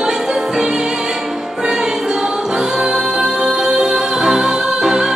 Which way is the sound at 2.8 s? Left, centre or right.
Centre.